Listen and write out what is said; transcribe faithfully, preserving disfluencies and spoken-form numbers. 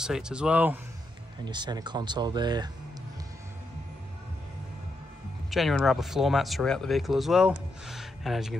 Seats as well, and your center console there. Genuine rubber floor mats throughout the vehicle as well. And as you can